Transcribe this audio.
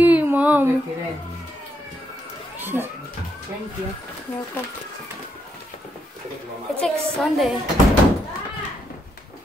Mom. Thank you. You're welcome. It's like Sunday.